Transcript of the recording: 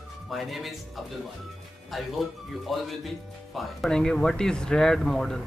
My name is Abdul Malik. I hope you all will be fine. पढ़ेंगे what is RAD model.